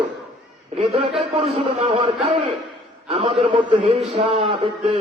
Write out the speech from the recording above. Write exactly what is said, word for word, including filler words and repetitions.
হৃদয়টাই পরিশুদ্ধ না হওয়ার কারণে আমাদের মধ্যে হিংসা, বিদ্বেষ।